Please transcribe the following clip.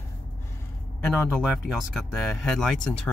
And on the left, you also got the headlights and turn.